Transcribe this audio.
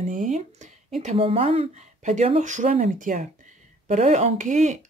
Ин тамоман подъёми хушрӯ наметиҳад. Барои он ки.